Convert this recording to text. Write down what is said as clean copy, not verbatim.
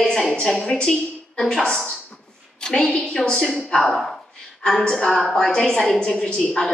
Data integrity and trust. Make it your superpower. And by data integrity, I